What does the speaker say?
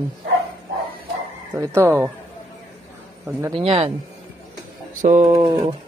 So, ito. Wag na rin yan. So,